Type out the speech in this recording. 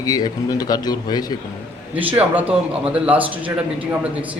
কি এখন পর্যন্ত কার্যকর হয়েছে কোনো? নিশ্চয়ই, আমরা তো আমাদের লাস্ট যেটা মিটিং আমরা দেখছি।